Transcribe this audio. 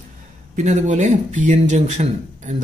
പിന്നെ അതുപോലെ PN junction.